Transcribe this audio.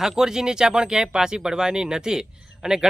ઠાકોરજીની ચા પણ ક્યાંય પાછી પડવાની નથી. અને.